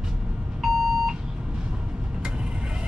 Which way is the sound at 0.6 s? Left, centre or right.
Centre.